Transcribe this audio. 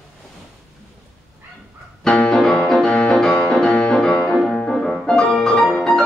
(no speech)